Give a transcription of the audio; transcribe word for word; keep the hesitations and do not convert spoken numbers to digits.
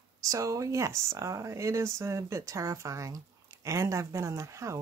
So yes, uh, it is a bit terrifying. And I've been in the house.